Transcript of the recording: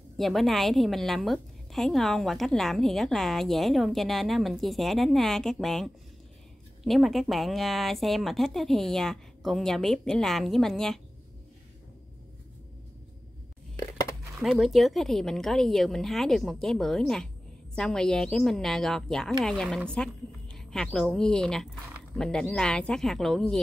Và bữa nay thì mình làm mứt thấy ngon và cách làm thì rất là dễ luôn, cho nên mình chia sẻ đến các bạn. Nếu mà các bạn xem mà thích thì cùng vào bếp để làm với mình nha. Mấy bữa trước thì mình có đi vườn mình hái được một trái bưởi nè. Xong rồi về cái mình gọt vỏ ra và mình xắt hạt lựu như gì nè. Mình định là xắt hạt lựu như gì.